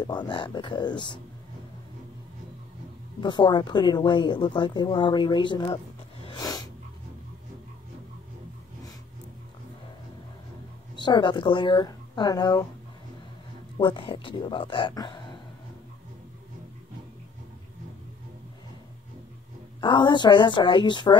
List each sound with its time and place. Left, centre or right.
0.0 s speech: centre
3.2 s speech: centre
6.2 s snort: centre
11.0 s speech: centre
13.7 s speech: centre
19.8 s speech: centre